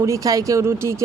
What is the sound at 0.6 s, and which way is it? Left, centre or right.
Speech, right.